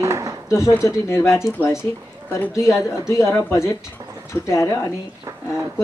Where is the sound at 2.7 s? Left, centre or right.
Centre.